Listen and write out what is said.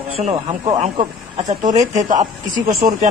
सुनो, हमको अच्छा तो रेत है तो आप किसी को 100 रुपया।